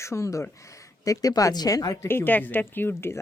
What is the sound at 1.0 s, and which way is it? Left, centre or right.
Speech, left.